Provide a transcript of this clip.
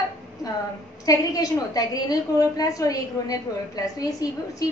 Segregation होता है, granal chloroplast और एग्रेनल क्लोरोप्लास्ट। तो ये